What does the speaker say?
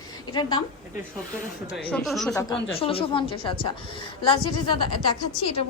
এটার দাম? এটা 1700 টাকা। 1700 টাকা, 1650। আচ্ছা, লাস্ট যেটা দেখাচ্ছি এটা।